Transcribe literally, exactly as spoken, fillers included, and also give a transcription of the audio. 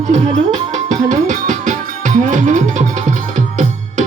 Hello hello hello.